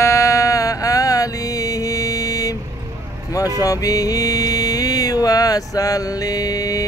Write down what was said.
Alihi wa sahbihi wa sallim.